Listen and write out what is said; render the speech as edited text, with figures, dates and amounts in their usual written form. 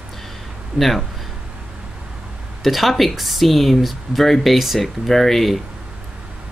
Now, the topic seems very basic, very